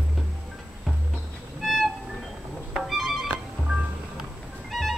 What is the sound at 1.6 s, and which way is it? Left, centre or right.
Music, centre.